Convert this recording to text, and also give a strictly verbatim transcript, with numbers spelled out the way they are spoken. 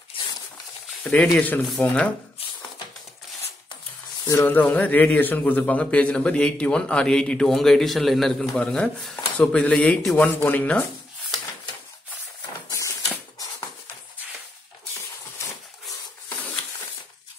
ரேடியேஷனுக்கு போங்க. இதில் வந்து அவங்க ரேடியேஷன் கொடுத்துருப்பாங்க. Page number eighty one or eighty two. உங்கள் எடிஷனில் என்ன இருக்குன்னு பாருங்கள். ஸோ இப்போ இதில் எயிட்டி ஒன் போனீங்கன்னா